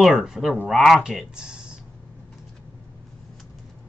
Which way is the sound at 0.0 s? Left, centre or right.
Centre.